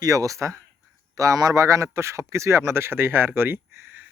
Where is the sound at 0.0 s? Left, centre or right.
Right.